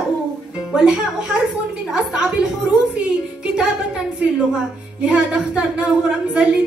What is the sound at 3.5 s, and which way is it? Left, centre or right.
A woman's voice, centre.